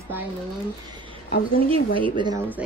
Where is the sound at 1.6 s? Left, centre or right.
Centre.